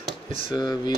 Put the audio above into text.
इस व्हील।